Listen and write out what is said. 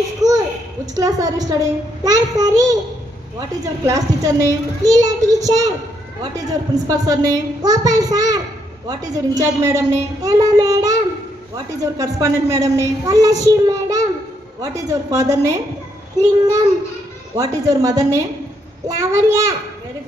School. Which class are you studying? Nursery. What is your class teacher name? Leela teacher. What is your principal sir name? Gopal sir. What is your in-charge madam name? Hema madam. What is your correspondent madam name? Varalakshmi madam. What is your father name? Lingam. What is your mother name? Lavanya. Very.